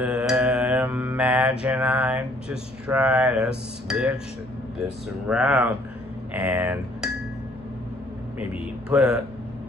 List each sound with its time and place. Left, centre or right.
0.0 s mantra: centre
5.3 s speech: centre
8.9 s speech: centre